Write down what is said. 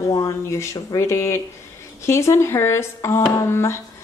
One, you should read it. His and Hers.